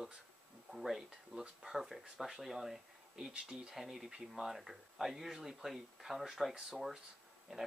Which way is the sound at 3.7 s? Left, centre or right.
Centre.